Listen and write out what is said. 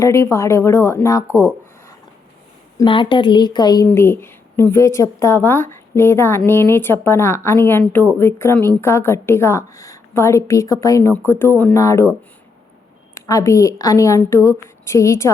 Already వాడెవడో నాకు matter leak అయింది. నువ్వే చెప్తావా లేదా నేనే చెప్పనా అని అంటూ విక్రమ్ ఇంకా గట్టిగా వాడి పీకపై నొక్కుతూ ఉన్నాడు అభి అని అంటూ చెయ్యి.